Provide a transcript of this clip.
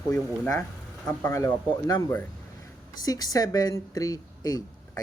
Po yung una. Ang pangalawa po, number 6738.